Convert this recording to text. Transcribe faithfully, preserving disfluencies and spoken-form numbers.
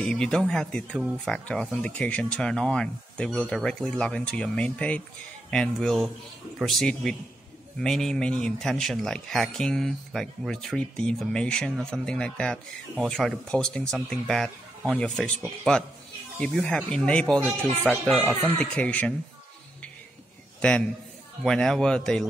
If you don't have the two-factor authentication turned on, they will directly log into your main page and will proceed with many many intention like hacking, like retrieve the information or something like that, or try to posting something bad on your Facebook. But if you have enabled the two-factor authentication, then whenever they